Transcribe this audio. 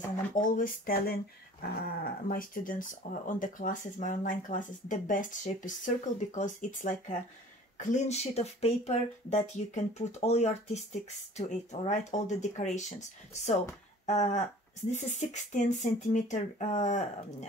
And I'm always telling my students on the classes, my online classes, the best shape is circle, because it's like a clean sheet of paper that you can put all your artistics to it, all right, all the decorations. So this is 16 centimeter.